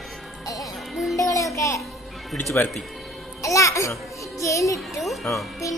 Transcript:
ഗുണ്ടകളെയൊക്കെ പിടിച്ചു പരത്തി. അല്ല, ജയിലിട്ടു. പിന്നെ.